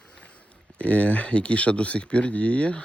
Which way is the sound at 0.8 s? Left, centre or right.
Left.